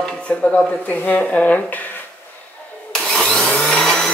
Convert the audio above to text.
इसे लगा देते हैं एंड।